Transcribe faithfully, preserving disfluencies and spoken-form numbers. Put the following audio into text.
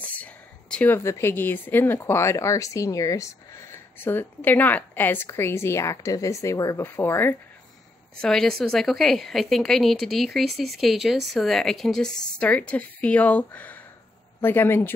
Two of the piggies in the quad are seniors, so they're not as crazy active as they were before. So I just was like, okay, I think I need to decrease these cages so that I can just start to feel like I'm enjoying.